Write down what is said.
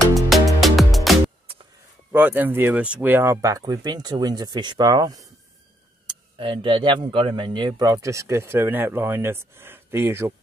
Right then viewers, we are back. We've been to Windsor Fishbar and they haven't got a menu, but I'll just go through an outline of the usual.